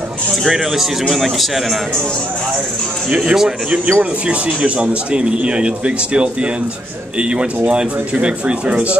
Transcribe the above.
It's a great early season win, like you said, and You're one of the few seniors on this team, and you had the big steal at the end. You went to the line for the two big free throws.